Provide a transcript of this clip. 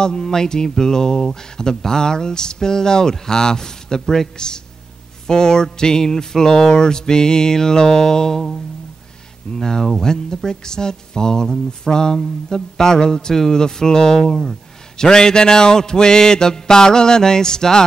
Almighty blow, and the barrel spilled out half the bricks, 14 floors below. Now when the bricks had fallen from the barrel to the floor, sure then out with the barrel and I started.